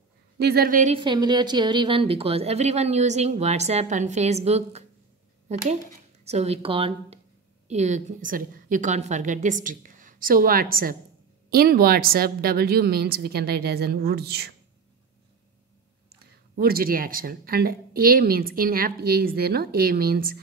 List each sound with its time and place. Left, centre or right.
0.4 s speech: right
0.9 s a woman's voice: centre; by 14.5 s right
16.5 s speech: right